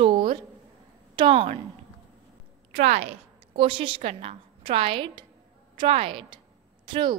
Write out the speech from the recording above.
Tore, torn. Try, कोशिश करना। Tried, tried. Through.